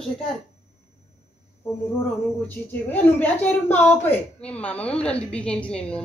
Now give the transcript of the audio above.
Zvekare. Omuroora unenge uchiiteiko? Iye nhumbi yacho iri mumaoko e. Ni mama, memuda ndibike ndine nhumbu.